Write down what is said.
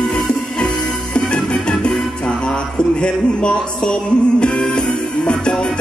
ถ้าหากคุณเห็นเหมาะสม มาจอง